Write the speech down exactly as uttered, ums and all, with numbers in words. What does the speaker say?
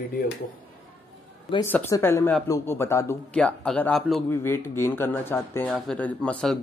Video को। Guys सबसे पहले मैं आप लोगों को बता दूं क्या अगर आप लोग भी वेट गेन करना चाहते हैं या फिर मसल।